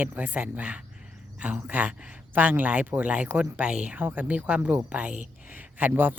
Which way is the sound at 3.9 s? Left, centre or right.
Right.